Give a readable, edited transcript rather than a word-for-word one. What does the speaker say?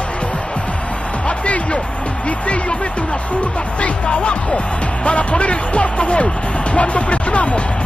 A Tello, y Tello mete una zurda seca abajo para poner el cuarto gol. Cuando presionamos.